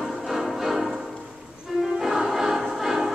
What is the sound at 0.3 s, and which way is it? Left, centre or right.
Music, centre.